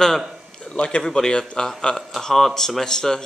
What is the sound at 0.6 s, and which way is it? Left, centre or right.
A man's voice, left.